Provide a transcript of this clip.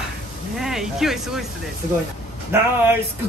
ねえ、勢いすごいっすね。すごいな。ナイス。